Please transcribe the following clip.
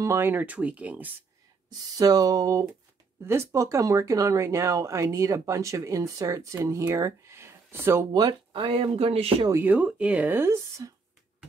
Minor tweakings. So this book I'm working on right now, I need a bunch of inserts in here. So what I am going to show you is